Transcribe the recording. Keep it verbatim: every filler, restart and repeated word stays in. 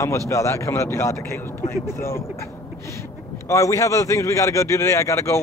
Almost fell that coming up the hot that Kate was playing. So, all right, we have other things we got to go do today. I got to go.